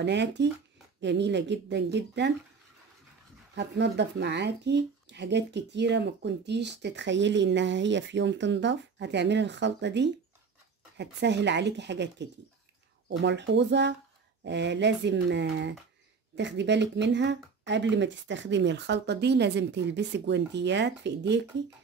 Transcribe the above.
قناتي جميلة جدا جدا، هتنضف معاكي حاجات كتيرة ما كنتيش تتخيلي انها هي في يوم تنضف. هتعملي الخلطة دي هتسهل عليكي حاجات كتير. وملحوظة لازم تاخدي بالك منها قبل ما تستخدمي الخلطة دي، لازم تلبسي جوانتيات في ايديكي.